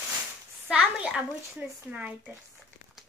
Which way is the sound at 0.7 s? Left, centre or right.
Centre.